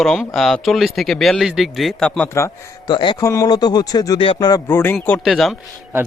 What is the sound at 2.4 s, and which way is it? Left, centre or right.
Speech, left.